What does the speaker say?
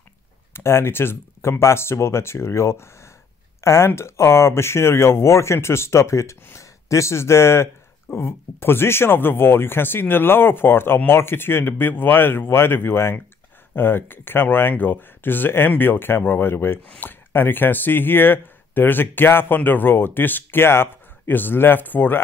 and it is combustible material, and our machinery are working to stop it. This is the position of the wall. You can see in the lower part, I'll mark it here in the wider view camera angle. This is the MBL camera, by the way. And you can see here, there is a gap on the road. This gap is left for the